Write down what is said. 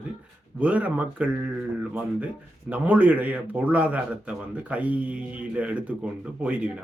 வேற மக்கள் வந்து நம்மளுடைய பொருளாதாரத்தை வந்து கையில் எடுத்துக்கொண்டு போயிடுவினா.